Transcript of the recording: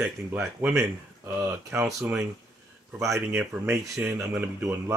Protecting Black women, counseling, providing information. I'm going to be doing